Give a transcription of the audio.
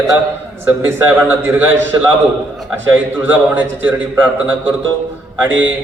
आता सबनीस साहेबांना दीर्घायुष्य लाभो अशा ही तुळजाभवानीच्या चरणी प्रार्थना करतो आणि.